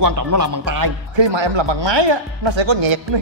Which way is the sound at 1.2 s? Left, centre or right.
Right.